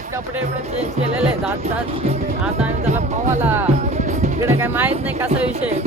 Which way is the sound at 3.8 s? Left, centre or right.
Right.